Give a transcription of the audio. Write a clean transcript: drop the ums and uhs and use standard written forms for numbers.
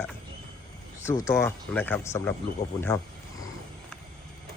สู้ต่อนะครับสำหรับลูกอบอุ่นเฮา